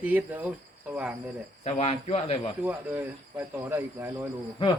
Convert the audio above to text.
จี๊ดแล้วสว่างเลยแหละ สว่างจั่วเลยบ่ จั่วเลยไปต่อได้อีกหลายร้อยโล